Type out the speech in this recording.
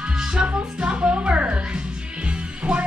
Shuffle, stomp over. Quarter.